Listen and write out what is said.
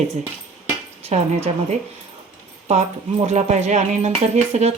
छान ह्याच्यामध्ये पाक मुरला पाहिजे आणि नंतर हे सगळं.